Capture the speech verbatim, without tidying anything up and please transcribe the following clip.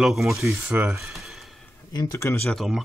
Locomotief uh, in te kunnen zetten om